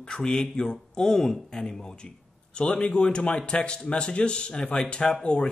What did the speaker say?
Create your own Animoji. So let me go into my text messages, and if I tap over